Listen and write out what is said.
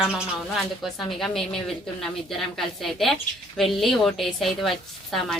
అవును. అందుకోసం ఇక మేమే వెళ్తున్నాం ఇద్దరం కలిసి అయితే వెళ్ళి ఓటేసి అయితే వస్తామండి.